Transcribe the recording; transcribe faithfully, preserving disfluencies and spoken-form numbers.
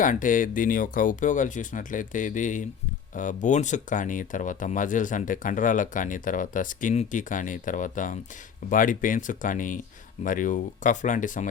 అంటే దీని యొక్క ఉపయోగాలు చూసినట్లయితే ఇది బోన్స్కి కానీ, తర్వాత మజిల్స్ అంటే కండరాలకు కానీ, తర్వాత స్కిన్కి కానీ, తర్వాత బాడీ పెయిన్స్కి కానీ, మరియు కఫ్ లాంటి సమస్య.